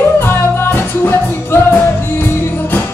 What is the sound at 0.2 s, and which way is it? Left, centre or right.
Music, left.